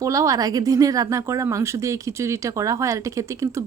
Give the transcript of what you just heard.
পোলাও আর আগের দিনে রান্না করা মাংস দিয়ে এই খিচুড়িটা করা হয়, আর এটা খেতে কিন্তু